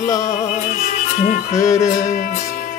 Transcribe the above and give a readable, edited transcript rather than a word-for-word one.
Las mujeres.